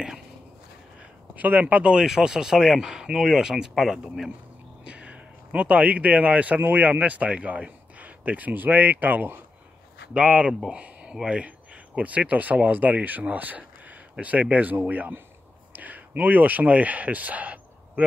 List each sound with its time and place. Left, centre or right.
1.3 s speech: right
1.9 s speech: centre
4.8 s a sound: right
6.6 s a man's voice: right
10.1 s a man's voice: right